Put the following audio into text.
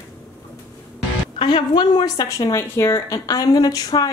I have one more section right here, and I'm gonna try